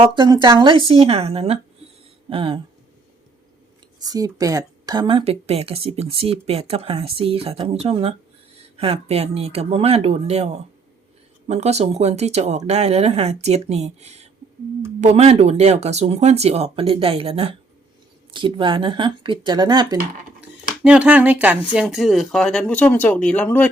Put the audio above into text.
อกจังๆเลย45นั่นนะ48ถ้ามาแปลกๆก็สิเป็น48กับ54ค่ะท่านผู้ชมเนาะ58นี่ก็บ่มาโดนแล้ว มันก็สมควรที่จะออกได้แล้วนะ57นี่ บ่มาโดนแล้วก็สมควรสิออกไปได้แล้วนะ คิดว่านะฮะพิจารณาเป็น แนวทางในการเสี่ยงซื้อขอให้ท่านผู้ชมโชคดีร่ำรวย